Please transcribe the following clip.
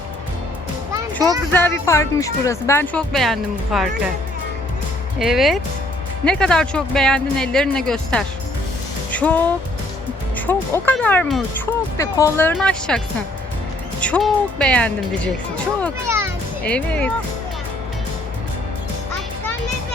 Çok güzel bir parkmış burası. Ben çok beğendim bu parkı. Evet. Ne kadar çok beğendin, ellerinle göster. Çok çok, o kadar mı? Çok de kollarını açacaksın. Çok beğendim diyeceksin. Çok. Beğendim. Evet. Başka ne?